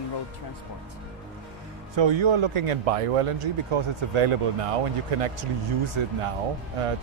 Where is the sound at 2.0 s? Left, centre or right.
Right.